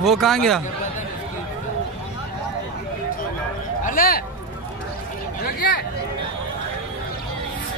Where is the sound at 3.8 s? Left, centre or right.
Left.